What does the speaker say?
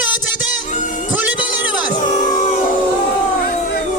Ötede kulübeleri var.